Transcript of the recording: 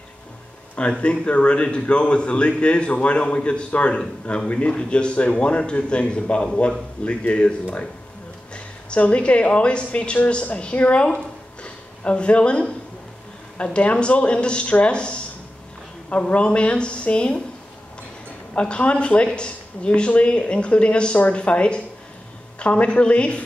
I think they're ready to go with the like, so why don't we get started? We need to just say one or two things about what like is like. So like always features a hero, a villain, a damsel in distress, a romance scene, a conflict, usually including a sword fight, comic relief,